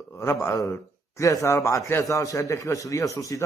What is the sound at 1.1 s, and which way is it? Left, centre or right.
A man's voice, left.